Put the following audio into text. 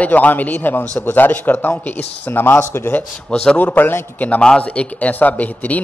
जो आमिलीन है मैं उनसे गुजारिश करता हूँ कि इस नमाज को जो है वो ज़रूर पढ़ लें, क्योंकि नमाज एक ऐसा बेहतरीन।